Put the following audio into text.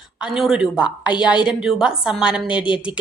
500 രൂപ, 5000 രൂപ സമ്മാനം നേടിയ.